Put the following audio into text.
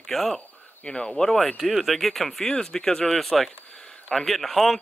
Go? You know, what do I do? They get confused because they're just like, I'm getting honked.